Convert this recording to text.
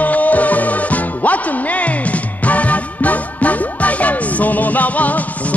What's your name? その名は。